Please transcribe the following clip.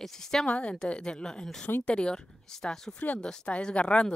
El sistema en su interior está sufriendo, está desgarrándose.